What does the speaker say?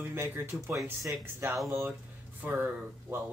Movie Maker 2.6 download for, well,